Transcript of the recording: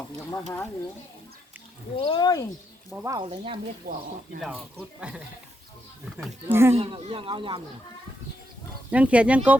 ยังมาหาอยู่ โอ้ยบ่เว้าเลยยามเฮ็ดปวกออก กินแล้วคุดไป ยังเอายามนี่ ยังเขียดยังกบ